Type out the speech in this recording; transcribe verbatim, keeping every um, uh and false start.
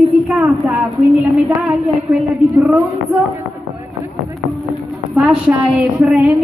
Classificata, quindi la medaglia è quella di bronzo, fascia e premio.